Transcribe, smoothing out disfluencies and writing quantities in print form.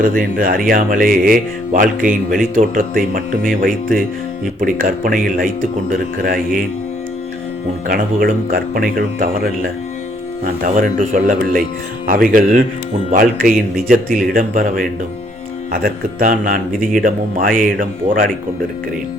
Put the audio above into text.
என்று அறியாமலே வாழ்க்கையின் வெளித்தோற்றத்தை மட்டுமே வைத்து இப்படி கற்பனையில் லயித்து கொண்டிருக்கிறாய் ஏன்? உன் கனவுகளும் கற்பனைகளும் தவறல்ல, நான் தவறென்று சொல்லவில்லை. அவைகள் உன் வாழ்க்கையின் நிஜத்தில் இடம்பெற வேண்டும். அதற்குத்தான் நான் விதியிடமும் மாயையிடம் போராடி கொண்டிருக்கிறேன்.